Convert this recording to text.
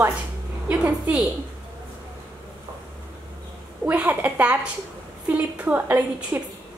What you can see, we had adapted Philips LED chips.